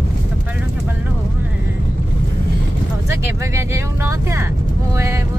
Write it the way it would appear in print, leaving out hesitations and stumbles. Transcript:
Ba lô ba lô. Họ cho cái bây giờ trong đó thế à? Mua.